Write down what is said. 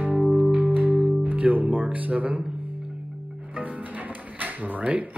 Guild Mark 7. All right.